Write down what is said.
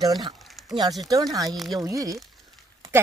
正常，你要是正常有鱼。